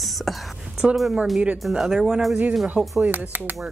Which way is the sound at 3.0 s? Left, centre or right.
Right.